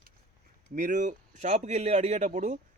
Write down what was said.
మీరు షాప్కి వెళ్ళి అడిగేటప్పుడు.